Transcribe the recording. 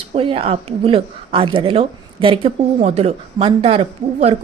పోయే ఆ పువ్వులు ఆ జడలో గరిక పువ్వు మొదలు మందార పువ్వు వరకు.